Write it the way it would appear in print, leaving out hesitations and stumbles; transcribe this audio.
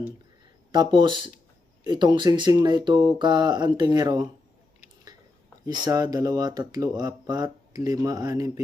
Tapos itong singsing na ito ka antingero, 1, 2, 3, 4, 5, 6,